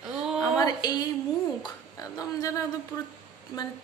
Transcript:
আমার এই মুখ একদম যেন একদম পুরো মানে।